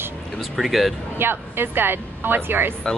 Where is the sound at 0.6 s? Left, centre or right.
Centre.